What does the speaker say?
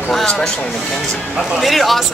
Especially Mackenzie. They did awesome.